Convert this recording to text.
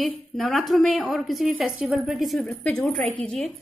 नवरात्रों में और किसी भी फेस्टिवल पर, किसी भी व्रत पे जरूर ट्राई कीजिए।